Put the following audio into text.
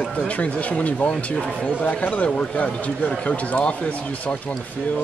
The transition when you volunteered for fullback, how did that work out? Did you go to coach's office? Did you just talk to him on the field?